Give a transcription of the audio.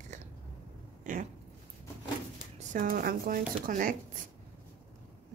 Yeah. So I'm going to connect.